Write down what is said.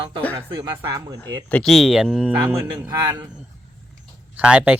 องโตน่ะซื้อมา 31,000 แต่กี้อัน 31,000 ขายไป